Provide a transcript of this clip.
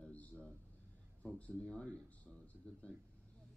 As folks in the audience, so it's a good thing.